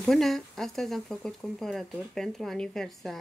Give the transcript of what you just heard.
Bună! Astăzi am făcut cumpărături pentru aniversare.